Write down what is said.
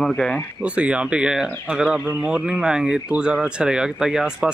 का है दोस्तों। यहाँ पे क्या है, अगर आप मॉर्निंग में आएंगे तो ज़्यादा अच्छा रहेगा ताकि आसपास।